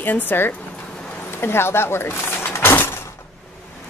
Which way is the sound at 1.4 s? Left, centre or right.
Left.